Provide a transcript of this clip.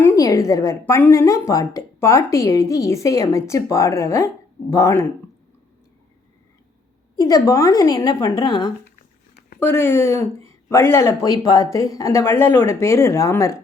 எழுதுறவர். பண்ணுன்னா பாட்டு, பாட்டு எழுதி இசையமைச்சு பாடுறவர் பாணன். இந்த பாணன் என்ன பண்ணுறான், ஒரு வள்ளலை போய் பார்த்து, அந்த வள்ளலோட பேர் ராமர்.